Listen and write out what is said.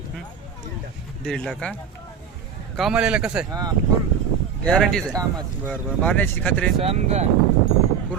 हं? 1.5 लाख का? कामाला यायला कसं आहे? हा, फुल. गॅरंटीच आहे. कामाची. बरं, मारण्याची खात्री आहे? समजा. पूर्ण.